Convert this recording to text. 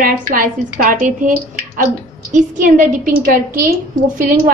Bread slices काटे थे। अब इसके अंदर डिपिंग करके वो फिलिंग।